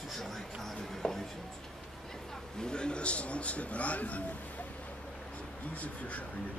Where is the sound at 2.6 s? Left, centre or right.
Left.